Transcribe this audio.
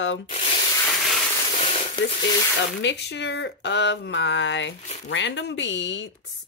This is a mixture of my random beads.